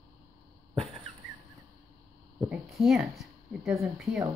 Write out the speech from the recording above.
I can't. It doesn't peel.